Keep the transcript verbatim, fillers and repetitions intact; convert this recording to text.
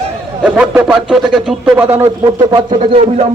মধ্যপ্রাচ্য থেকে যুদ্ধ বাঁধানো, মধ্যপ্রাচ্য থেকে অবিলম্বে।